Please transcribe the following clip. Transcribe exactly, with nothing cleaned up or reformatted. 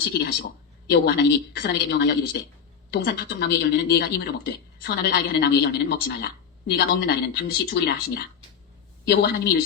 시키게 하시고 여호와 하나님이 그 사람에게 명하여 이르시되 동산 각종 나무의 열매는 네가 임의로 먹되 선악을 알게 하는 나무의 열매는 먹지 말라. 네가 먹는 날에는 반드시 죽으리라 하시니라. 여호와 하나님이.